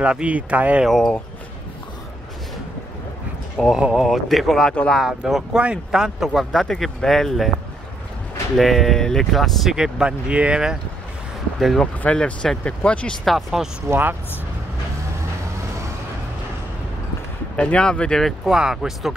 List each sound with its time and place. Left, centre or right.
0.0 s speech: centre
0.8 s speech: centre
3.5 s speech: centre
5.0 s speech: centre
8.5 s speech: centre
11.8 s speech: centre
13.2 s speech: centre
13.8 s speech: right
17.6 s speech: centre
18.5 s speech: centre